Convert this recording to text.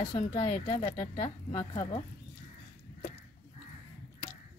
বেসনটা, এটা ব্যাটারটা মাখাবো।